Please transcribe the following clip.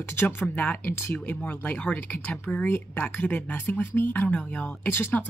To jump from that into a more lighthearted contemporary, that could have been messing with me. I don't know, y'all. It's just not